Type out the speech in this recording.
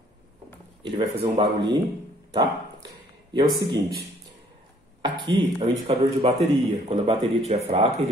Ele vai fazer um barulhinho, tá? E é o seguinte, aqui é o indicador de bateria. Quando a bateria estiver fraca, ele